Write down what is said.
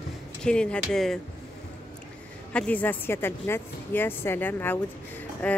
كاينين هاد les assiettes البنات، يا سلام عاود.